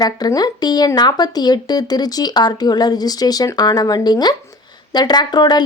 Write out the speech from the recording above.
டிராக்டருங்க. TN 48 Trichy ஆர்டிஓவில் registration ஆன வண்டிங்க. இந்த டிராக்டரோட